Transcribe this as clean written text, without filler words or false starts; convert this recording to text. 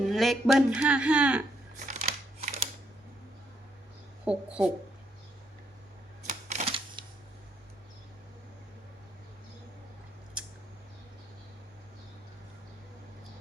เลขเบิ้ล55 66